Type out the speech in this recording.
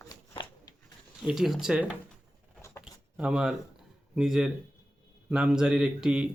এটি হচ্ছে আমার নিজের নামজারির একটি।